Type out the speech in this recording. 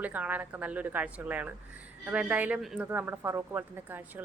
കാണാനൊക്കെ നല്ലൊരു കാഴ്ചകളാണ്. അപ്പോൾ എന്തായാലും ഇന്നത്തെ നമ്മുടെ ഫറോക്ക് പാലത്തിന്റെ കാഴ്ചകൾ.